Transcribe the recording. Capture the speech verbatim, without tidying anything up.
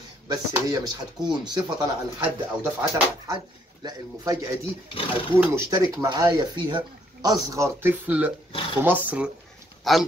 بس هي مش هتكون صفة عن حد أو دفعة عن حد، لا، المفاجأة دي هيكون مشترك معايا فيها أصغر طفل في مصر عنده.